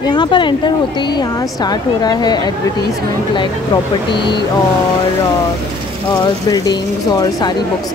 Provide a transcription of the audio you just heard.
यहाँ पर एंटर होते ही यहाँ स्टार्ट हो रहा है advertisement like property और बिल्डिंग्स और सारी बुक्स।